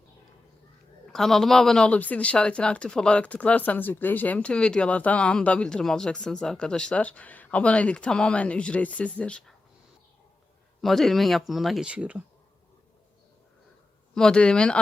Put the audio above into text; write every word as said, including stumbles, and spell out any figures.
Kanalıma abone olup zil işaretini aktif olarak tıklarsanız yükleyeceğim tüm videolardan anında bildirim alacaksınız arkadaşlar. Abonelik tamamen ücretsizdir. Modelimin yapımına geçiyorum. Modelimin